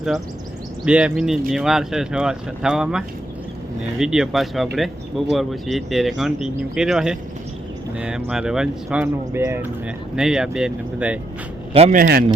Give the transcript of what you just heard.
મિત્રો, 2 મિનિટની વાર છે 6:15 થવામાં ને વિડીયો પાછો આપણે બપોર પછી અત્યારે કન્ટિન્યુ કર્યો છે. ને અમારે વંશ સોનું બેન ને નવ્યા બેન ને બધા રમે છે ને.